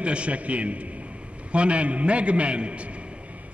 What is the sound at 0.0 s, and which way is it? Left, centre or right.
A man's voice, right.